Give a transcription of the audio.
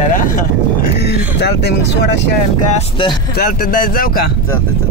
चालतंय मग, सोडा शेळ्यान काय असतं. चालतंय दादा, जाऊ का? चालतंय.